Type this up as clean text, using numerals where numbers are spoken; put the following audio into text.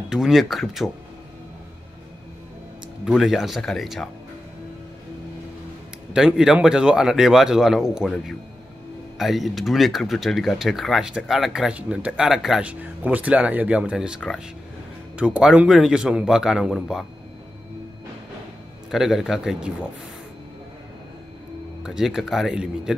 Duniyar crypto dole sai an saka da ita, don idan bata zo ana ɗaya ba, ta zo ana uku na biyu. A duniyar crypto ta riga ta crash, ta ƙara crash nan, ta ƙara crash, kuma still ana iya gaya mutane su crash. To, ƙwarin gwiwa nake so in baka nan gurin fa, kada ga ka kai give up, ka je ka ƙara ilimi.